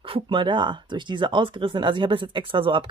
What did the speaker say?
Guck mal da, durch diese ausgerissenen, also ich habe das jetzt extra so